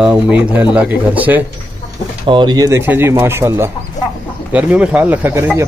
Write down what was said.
उम्मीद है अल्लाह के घर से। और ये देखें जी माशाअल्लाह, गर्मियों में ख्याल रखा करें जी।